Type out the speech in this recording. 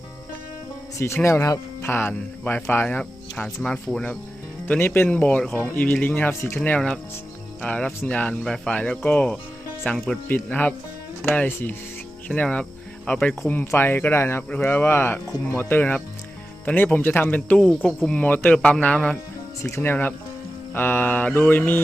4 Channel นะครับ ผ่าน Wi-Fi นะครับ ผ่านสมาร์ทโฟนนะครับ ตัวนี้เป็นบอร์ดของ eWeLink นะครับ4 Channel นะครับ รับสัญญาณ Wi-Fi แล้วก็สั่งเปิดปิดนะครับ ได้4 Channel นะครับ เอาไปคุมไฟก็ได้นะครับหรือว่าคุมมอเตอร์นะครับ ตอนนี้ผมจะทำเป็นตู้ควบคุมมอเตอร์ปั๊มน้ำนะครับ4 Channel นะครับ โดยมี